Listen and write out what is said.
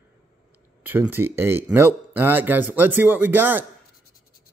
28. Nope. All right, guys, let's see what we got.